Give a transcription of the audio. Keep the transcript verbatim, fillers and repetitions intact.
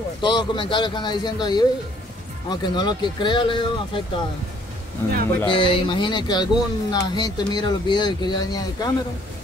Todos los comentarios que andan diciendo ahí, aunque no lo que crea, le afecta. Mm, porque imagine que alguna gente mira los videos y que ya venía de cámara.